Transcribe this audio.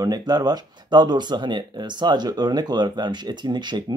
Örnekler var. Daha doğrusu hani sadece örnek olarak vermiş etkinlik şeklinde.